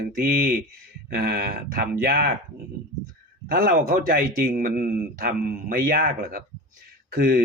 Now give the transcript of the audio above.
ที่ ทำยาก ถ้าเราเข้าใจจริงมันทำไม่ยากหรอกครับ คือ